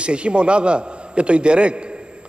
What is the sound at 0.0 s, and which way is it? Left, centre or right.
A man's voice, right.